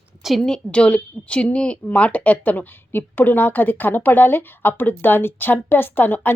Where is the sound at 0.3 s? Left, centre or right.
Centre.